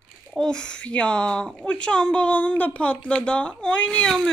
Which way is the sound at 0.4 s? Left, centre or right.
Centre.